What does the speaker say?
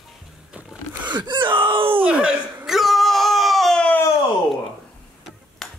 No! Let's go!